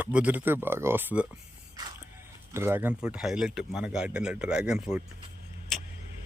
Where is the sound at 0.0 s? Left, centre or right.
Centre.